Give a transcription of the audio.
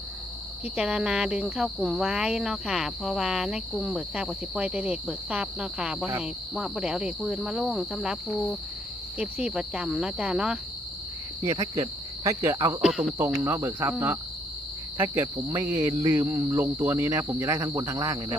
พิจารณาดึงเข้ากลุ่มไว้เนาะค่ะ เพราะว่าในกลุ่มเบิกทรัพย์ก็สิปล่อยแต่เลขเบิกทรัพย์เนาะค่ะบ่ให้บ่ได้เอาเลขผู้อื่นมาลงสำหรับผู้ FC ประจำเนาะจ้าเนาะ เนี่ยถ้าเกิดเอาตรงๆเนาะเบิกทรัพย์เนาะถ้าเกิดผมไม่ลืมลงตัวนี้นะ ผมจะได้ทั้งบนทั้งล่างเลยนะ